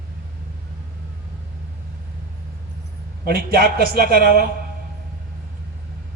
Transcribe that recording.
आणि त्याग कसला करावा?